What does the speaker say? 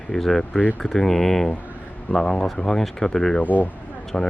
이제 브레이크 등이 나간 것을 확인시켜 드리려고.